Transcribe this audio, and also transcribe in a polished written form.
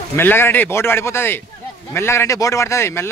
మెల్లగా రండి, బోటు పడిపోతుంది. మెల్లగా రండి, బోటు పడుతుంది. మెల్ల.